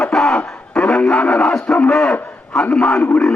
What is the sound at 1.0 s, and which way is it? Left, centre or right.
A man's voice, centre.